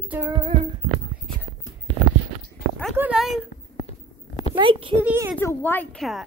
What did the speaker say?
I got my kitty is a white cat.